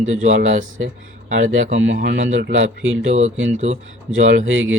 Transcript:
জল আসছে। আর দেখো মহানন্দটোলা ফিল্ডেও কিন্তু জল হয়ে গিয়েছে।